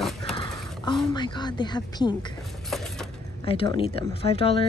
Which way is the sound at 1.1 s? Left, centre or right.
Centre.